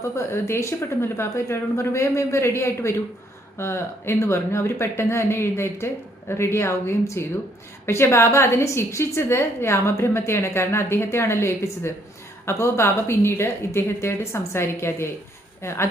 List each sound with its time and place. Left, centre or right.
0.2 s a woman's voice: left